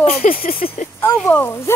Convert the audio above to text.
Elbows.